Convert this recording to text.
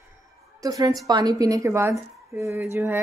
तो फ्रेंड्स पानी पीने के बाद जो है।